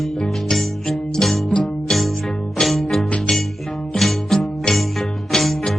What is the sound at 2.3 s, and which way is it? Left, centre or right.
Music, centre.